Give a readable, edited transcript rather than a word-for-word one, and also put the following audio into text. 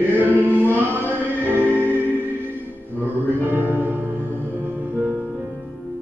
In my career.